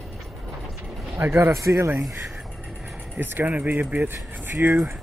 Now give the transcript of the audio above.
I got a feeling it's going to be a bit few.